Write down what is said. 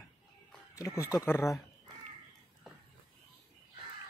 चलो कुछ तो कर रहा है।